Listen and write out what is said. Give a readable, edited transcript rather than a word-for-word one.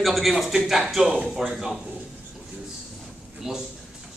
Of the game of tic-tac-toe, for example, which is the most